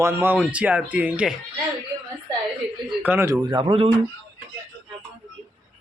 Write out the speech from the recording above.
ફોનમાં ઊંચી આવતી એમ કે. ના, વિડીયો મસ્ત આવે છે એટલે. કનો જોવું છે? આપણો જોવું છે? આપણો.